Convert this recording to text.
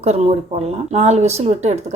Cooker மூடி போடலாம். 4 whistle விட்டு எடுத்துக்கலாம்.